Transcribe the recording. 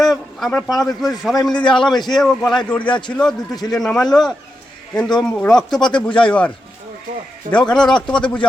আমরা পাড়া প্রতিবেশী সবাই মিলে দেখলাম এসে ও গলায় দড়ি দেওয়া ছিল, দুটো ছেলে নামালো, কিন্তু রক্তপাতে বুঝাই আর দেহখানা রক্তপাতে বুঝাই।